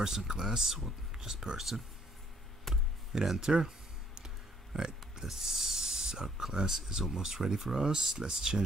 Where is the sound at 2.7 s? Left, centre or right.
Centre.